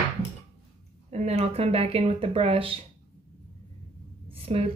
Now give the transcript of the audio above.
And then I'll come back in with the brush, smooth